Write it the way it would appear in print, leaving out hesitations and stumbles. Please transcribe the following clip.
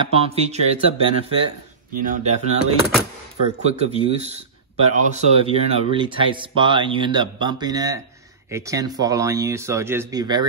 Snap-on feature, it's a benefit, you know, definitely for quick of use. But also if you're in a really tight spot and you end up bumping it, it can fall on you. So just be very